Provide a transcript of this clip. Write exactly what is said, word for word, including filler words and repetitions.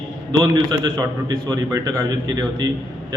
दोन दिवसाच्या शॉर्ट नोटीसवर ही बैठक आयोजित केली होती. त्या.